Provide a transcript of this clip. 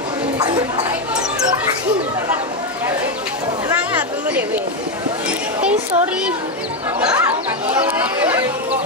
Emang HP-mu dewe? Eh, sorry.